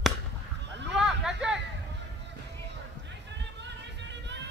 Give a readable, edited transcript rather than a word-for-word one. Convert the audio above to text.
Alua, catch it.